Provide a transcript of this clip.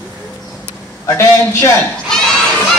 Attention.